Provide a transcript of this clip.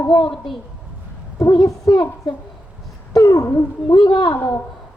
Гордий, твоє серце з туги вмирало.